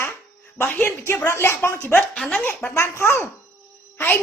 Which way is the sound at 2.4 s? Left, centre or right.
Left.